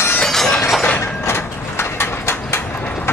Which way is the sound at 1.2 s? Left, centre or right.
Left.